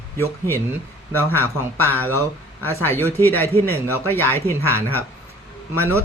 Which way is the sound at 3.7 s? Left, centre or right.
Centre.